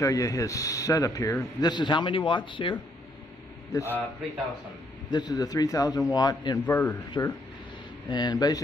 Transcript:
Show you his setup here. This is how many watts here? This 3,000. This is a 3,000 watt inverter, and basically.